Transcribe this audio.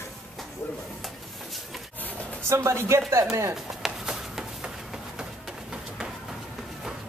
Somebody get that man!